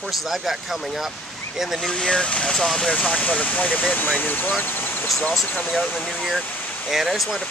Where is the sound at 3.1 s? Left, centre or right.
Left.